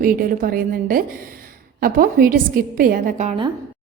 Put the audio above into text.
വീഡിയോയിൽ പറയുന്നുണ്ട്. അപ്പോൾ വീഡിയോ സ്കിപ്പ് ചെയ്യാതെ കാണാം.